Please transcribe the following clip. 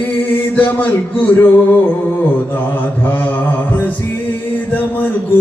പ്രസീദമൽഗുരോ നാഥ. പ്രസീദമൽഗുരോ.